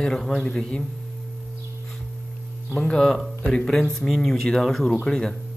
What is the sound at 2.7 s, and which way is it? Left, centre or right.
Speech, centre.